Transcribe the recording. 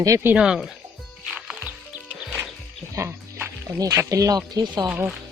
เด้พี่น้อง ค่ะ อันนี้ก็เป็นลอกที่สอง